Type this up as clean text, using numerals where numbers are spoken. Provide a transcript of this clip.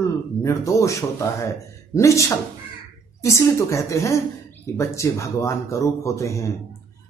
निर्दोष होता है, निश्चल। इसलिए तो कहते हैं कि बच्चे भगवान का रूप होते हैं।